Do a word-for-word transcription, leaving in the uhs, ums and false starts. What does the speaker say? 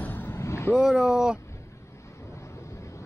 Bruno.